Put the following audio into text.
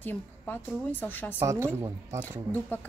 Timp 4 luni sau 6 luni. 4 luni, 4 luni. După.